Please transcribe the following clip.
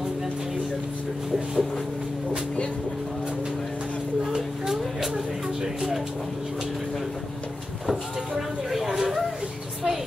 Ventilation. Stick around, Ariana. Just wait.